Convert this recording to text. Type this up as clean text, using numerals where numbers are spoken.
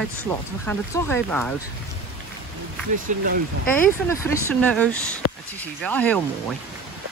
Het slot, we gaan er toch even uit. Een frisse neus. Even een frisse neus. Het is hier wel heel mooi.